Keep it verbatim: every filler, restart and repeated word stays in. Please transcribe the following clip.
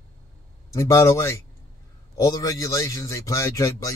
And by the way, all the regulations they try to blame.